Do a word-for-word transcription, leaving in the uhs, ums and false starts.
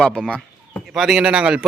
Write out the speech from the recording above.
பார்ப்போமா? பார்த்தீங்கன்னா நாங்கள்.